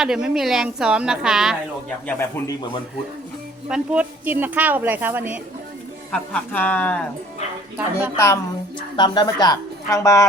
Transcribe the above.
เดี๋ยวไม่มีแรงซ้อมนะคะ ไม่เป็นไรหรอกอยากแบบหุ่นดีเหมือนวันพุธ วันพุธกินข้าวกับอะไรคะวันนี้ ผัดผักค่ะ อันนี้ตำได้มาจากทางบ้าน